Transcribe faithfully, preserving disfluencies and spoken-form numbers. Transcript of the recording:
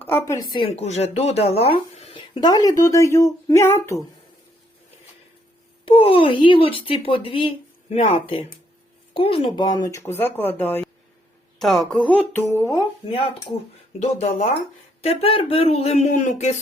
Апельсинку вже додала. Далі додаю м'яту. По гілочці по дві м'яти. Кожну баночку закладаю. Так, готово. М'ятку додала. Тепер беру лимонну кислоту.